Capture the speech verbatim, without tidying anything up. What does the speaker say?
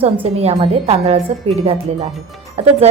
चमचे मी यामध्ये तांदळाचं पीठ घातलेलं आहे. आता जर